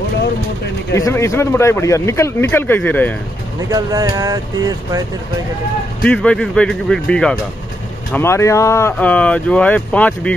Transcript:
और मोटे निकल। इसमें तो मोटाई बढ़िया। निकल कैसे रहे हैं? निकल रहे हैं 30-35 रुपए के। 30-35 रुपए की बीघा का। हमारे यहाँ जो है 5 बीघा।